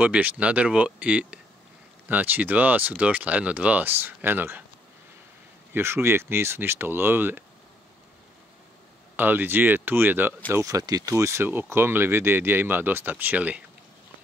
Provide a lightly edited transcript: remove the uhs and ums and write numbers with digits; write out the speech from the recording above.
Pobjeć na drvo i znači dva su došla, eno dva su, eno ga. Još uvijek nisu ništa ulovili, ali gdje je tu je da ufati, tu se okomili, vide gdje ima dosta pčele.